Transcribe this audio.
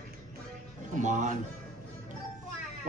Come on.